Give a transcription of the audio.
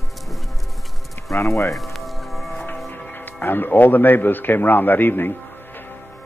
Ran away. And all the neighbors came round that evening.